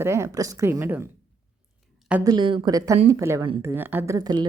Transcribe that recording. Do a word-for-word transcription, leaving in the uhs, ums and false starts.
Press cream ಇಡೋನು. ಅದ್ಲು ಕುರೆ ತನ್ನಿ ಪಲೆ ಬಂಡು ಅದ್ರ.